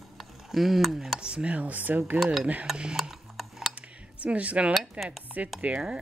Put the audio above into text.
It smells so good. So I'm just gonna let that sit there.